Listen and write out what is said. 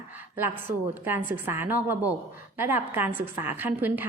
หลักสูตรการศึกษานอกระบบ ระดับการศึกษาขั้นพื้นฐาน